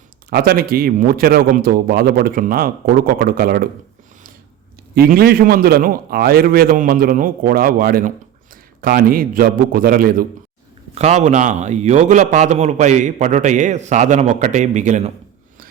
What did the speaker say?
అతనికి మూర్ఛరోగంతో బాధపడుచున్న కొడుకొకడు కలడు. ఇంగ్లీషు మందులను, ఆయుర్వేదము మందులను కూడా వాడెను. కానీ జబ్బు కుదరలేదు. కావున యోగుల పాదములపై పడుటయే సాధనమొక్కటే మిగిలెను.